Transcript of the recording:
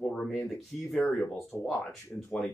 Will remain the key variables to watch in 20.